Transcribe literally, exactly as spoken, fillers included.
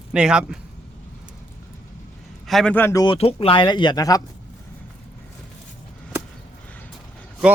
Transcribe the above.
นี่ครับ ให้เพื่อนๆดูทุกรายละเอียดนะครับ